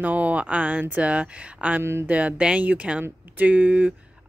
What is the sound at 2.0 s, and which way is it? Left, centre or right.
Speech, right.